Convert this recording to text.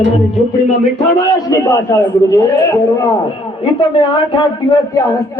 તમારી ઝૂંપડીમાં મીઠા માણસની બાસ આવે ગુરુજી. ભેરવા, ઈ તો મેં 8-8 દિવસ ત્યાં.